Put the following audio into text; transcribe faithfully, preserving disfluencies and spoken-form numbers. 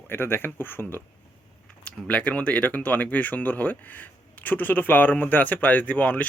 এটা দেখেন খুব সুন্দর ব্ল্যাকের মধ্যে, এটা কিন্তু অনেক বেশি সুন্দর হবে, ছোটো ছোটো ফ্লাওয়ারের মধ্যে আছে। প্রাইস দিব অনলি।